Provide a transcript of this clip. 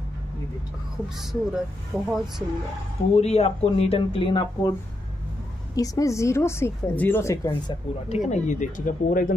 ये देखिए खूबसूरत, बहुत सुंदर, पूरी आपको neat and clean, आपको इसमें zero sequence है पूरा, ठीक है ना। ये देखिएगा पूरा एकदम।